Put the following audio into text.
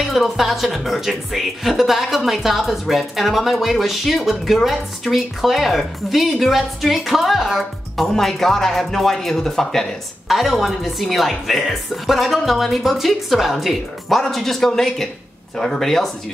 Little fashion emergency. The back of my top is ripped and I'm on my way to a shoot with Gourette Street Claire. The Gourette Street Claire! Oh my god, I have no idea who the fuck that is. I don't want him to see me like this, but I don't know any boutiques around here. Why don't you just go naked? So everybody else is used